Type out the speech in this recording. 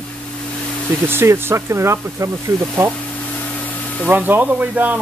You can see it sucking it up and coming through the pump. It runs all the way down.